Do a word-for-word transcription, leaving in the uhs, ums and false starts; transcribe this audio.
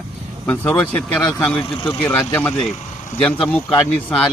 पण सर्व शेतकऱ्याला सांगू इच्छितो की राज्यामध्ये ज्यांचा मूग काढणीस.